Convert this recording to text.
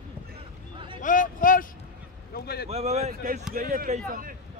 Ouais, proche. Ouais, Caïs, tu dois y être, Caïs.